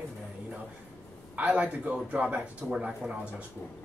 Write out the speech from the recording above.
Man, you know, I like to go draw back to where like when I was in school.